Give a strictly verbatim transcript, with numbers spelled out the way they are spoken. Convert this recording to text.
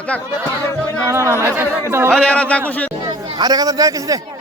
না না না, এটা আরে এরা যা খুশি। আরে এক হাজার দে, কিছু দে।